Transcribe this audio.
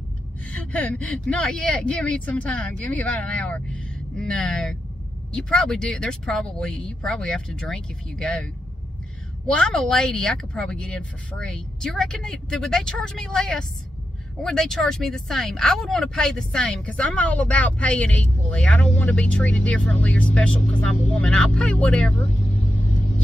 Not yet. Give me some time. Give me about an hour. No. You probably do. You probably have to drink if you go. Well, I'm a lady. I could probably get in for free. Do you reckon would they charge me less? Or would they charge me the same? I would want to pay the same because I'm all about paying equally. I don't want to be treated differently or special because I'm a woman. I'll pay whatever.